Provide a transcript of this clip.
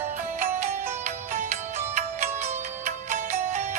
(no speech)